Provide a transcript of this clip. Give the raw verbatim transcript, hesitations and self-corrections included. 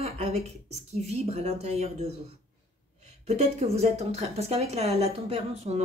Avec ce qui vibre à l'intérieur de vous. Peut-être que vous êtes en train... Parce qu'avec la, la tempérance, on